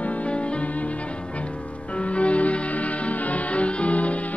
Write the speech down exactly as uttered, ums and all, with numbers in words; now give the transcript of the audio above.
(no speech)